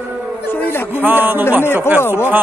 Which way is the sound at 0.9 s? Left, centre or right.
Right.